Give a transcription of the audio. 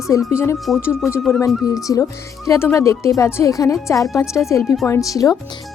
Selfie জোনে প্রচুর প্রচুর পরিমাণ ভিড় ছিল, সেটা তোমরা দেখতেই পাচ্ছ। এখানে 4-5টা সেলফি পয়েন্ট ছিল।